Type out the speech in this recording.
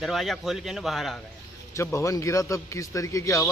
दरवाज़ा खोल के ना बाहर आ गया। जब भवन गिरा तब किस तरीके की आवाज?